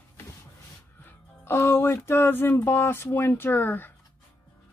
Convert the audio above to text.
Oh, it does emboss winter.